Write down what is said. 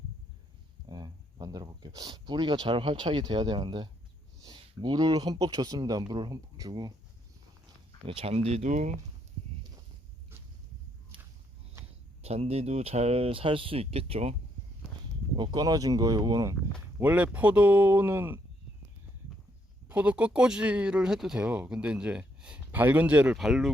예, 만들어 볼게요. 뿌리가 잘 활착이 돼야 되는데 물을 흠뻑 줬습니다. 물을 흠뻑 주고, 잔디도 잘 살 수 있겠죠. 끊어진 거 요거는 원래 포도는 포도 꺾꽂이를 해도 돼요. 근데 이제 밝은 재를 바르고.